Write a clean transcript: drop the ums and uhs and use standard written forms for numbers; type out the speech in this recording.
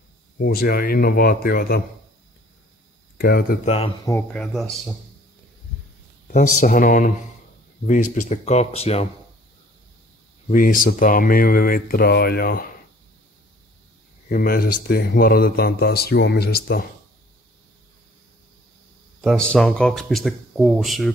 Uusia innovaatioita käytetään. Okei, tässä. Tässähän on 5,2 ja 500 millilitraa ja ilmeisesti varoitetaan taas juomisesta. Tässä on 2,6.